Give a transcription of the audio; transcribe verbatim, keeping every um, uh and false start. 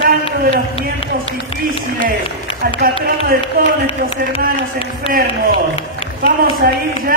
Santo de los tiempos difíciles, al patrono de todos nuestros hermanos enfermos. Vamos a ir ya.